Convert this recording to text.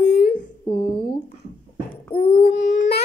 U. Uma.